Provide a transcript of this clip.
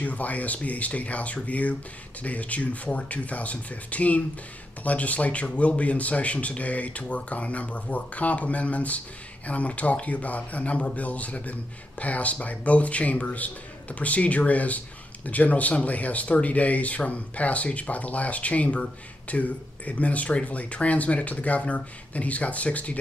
Of ISBA Statehouse Review. Today is June 4, 2015. The legislature will be in session today to work on a number of work comp amendments, and I'm going to talk to you about a number of bills that have been passed by both chambers. The procedure is the General Assembly has 30 days from passage by the last chamber to administratively transmit it to the governor. Then he's got 60